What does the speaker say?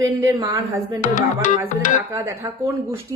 হাজবেন্ডের মার, হাজবেন্ডের বাবার, হাজবেন্ডের কাকা, দেখা কোন গোষ্ঠী।